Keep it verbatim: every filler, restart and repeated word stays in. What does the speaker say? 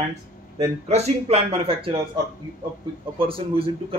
Then crushing plant manufacturers or a, a person who is into.